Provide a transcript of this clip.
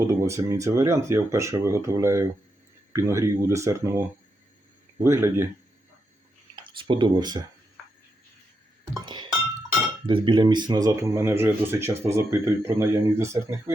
Сподобався мені цей варіант. Я вперше виготовляю піно грі у десертному вигляді. Сподобався. Десь біля місяця назад у мене вже досить часто запитують про наявність десертних.